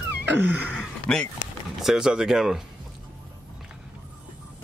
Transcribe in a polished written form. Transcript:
Nick, say what's up to the camera.